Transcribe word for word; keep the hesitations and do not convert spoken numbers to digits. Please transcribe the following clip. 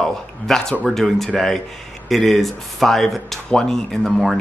That's what we're doing today. It is five twenty in the morning.